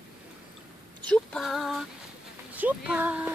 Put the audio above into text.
Super. Super.